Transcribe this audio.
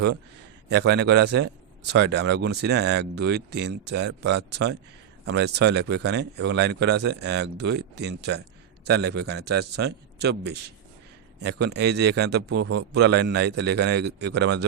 এক লাইনে করা আছে 6টা, আমরা গুনছি না, 1 2 3 4 5 6, আমরা 6 লিখবো এখানে, এবং লাইন করা আছে 1 2 3 4, 4 লিখবো এখানে, 4 6 24। এখন এই যে এখানে তো পুরো লাইন নাই, তাহলে এখানে এ করে আমরা।